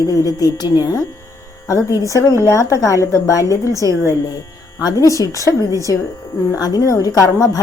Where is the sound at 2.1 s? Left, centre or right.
Left.